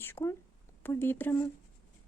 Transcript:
Повітряну.